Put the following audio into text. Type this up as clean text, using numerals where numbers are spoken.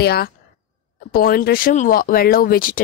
Point ബ്രഷും വെള്ളവും ഉപയോഗിച്ചിട്ട്.